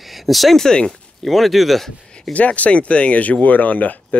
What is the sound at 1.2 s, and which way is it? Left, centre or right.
Speech, centre.